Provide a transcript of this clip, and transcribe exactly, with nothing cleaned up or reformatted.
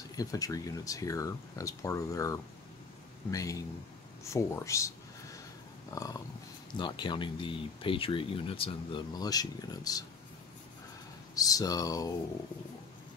Infantry units here as part of their main force, um, not counting the Patriot units and the militia units. So.